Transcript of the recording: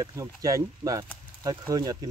ខ្ញុំចេញបាទហើយឃើញ។